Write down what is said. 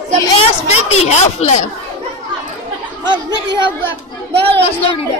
He has 50 health left. Oh, 50 health left. But 30.